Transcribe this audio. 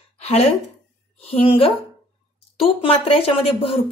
हळद, हिंग, तूप मात्र याच्यामध्ये भरपूर.